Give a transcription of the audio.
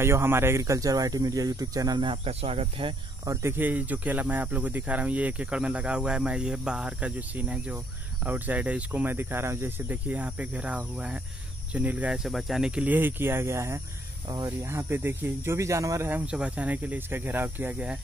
यो हमारे agriculture YT media YouTube channel में आपका स्वागत है। और देखिए ये जो केला मैं आप लोगों को दिखा रहा हूँ ये 1 एकड़ में लगा हुआ है। मैं ये बाहर का जो सीन है, जो आउटसाइड है, इसको मैं दिखा रहा हूँ। जैसे देखिए यहाँ पे घेरा हुआ है जो नीलगाय से बचाने के लिए ही किया गया है। और यहाँ पे देखिए जो भी जानवर है उनसे बचाने के लिए इसका घेराव किया गया है।